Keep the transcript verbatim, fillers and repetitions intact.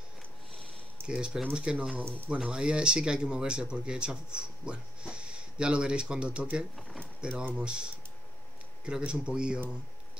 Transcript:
Que esperemos que no. Bueno, ahí sí que hay que moverse porque echa. Bueno, ya lo veréis cuando toque. Pero vamos, creo que es un poquillo.